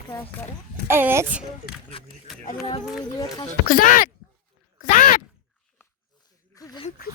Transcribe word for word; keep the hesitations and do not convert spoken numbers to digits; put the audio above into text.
Arkadaşlar. Evet. Acaba bu videoya kaç Kızan! Kızan!